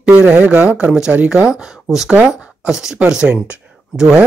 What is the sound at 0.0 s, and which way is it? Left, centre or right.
Speech, centre.